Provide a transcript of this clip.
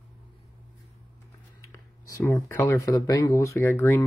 Some more color for the Bengals. We got green.